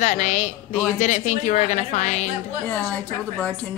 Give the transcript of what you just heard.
That night that you didn't think you were going to find. Yeah, I told the bartender.